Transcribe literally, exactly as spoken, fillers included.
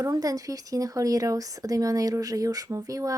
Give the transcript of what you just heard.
Room ten fifteen Holy Rose o dymionej róży już mówiłam.